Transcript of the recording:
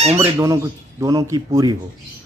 उम्र दोनों की पूरी हो।